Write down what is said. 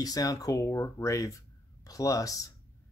Soundcore Rave Plus.